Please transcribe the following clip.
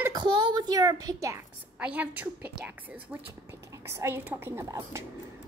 The coal with your pickaxe. I have two pickaxes. Which pickaxe are you talking about?